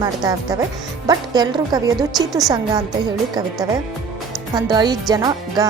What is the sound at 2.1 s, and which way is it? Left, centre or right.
Speech, centre.